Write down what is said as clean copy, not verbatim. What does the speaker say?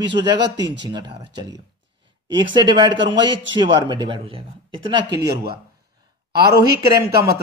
20 हो जाएगा, 3 6 18। चलिए 1 से डिवाइड करूंगा, ये 6 बार में डिवाइड हो जाएगा। इतना क्लियर हुआ। आरोही क्रम का मतलब।